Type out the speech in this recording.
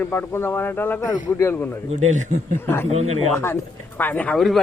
పట్టుకుందాం అనేటాలకు అది గుడ్డేలుకున్నది. గుడ్డేలు గొంగడి కాదు. వాని ఆవిరి.